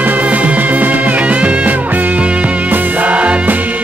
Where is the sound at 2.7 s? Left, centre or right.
Right.